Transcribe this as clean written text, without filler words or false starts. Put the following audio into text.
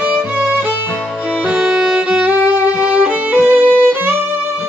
(no speech)